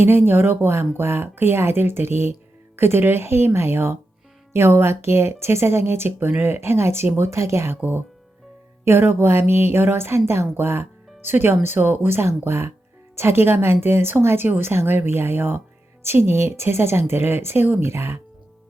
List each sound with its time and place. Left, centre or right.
0.0 s a woman's voice: right
7.8 s a woman's voice: right